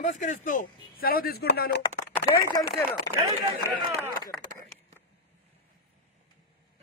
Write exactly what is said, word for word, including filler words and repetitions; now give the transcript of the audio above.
నమస్కరిస్తూ సెలవు తీసుకుంటున్నాను. జై జనసేన.